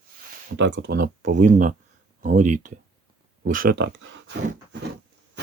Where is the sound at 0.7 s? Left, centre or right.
Right.